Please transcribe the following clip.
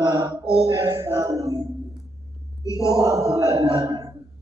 OFW, ito ang hangad natin.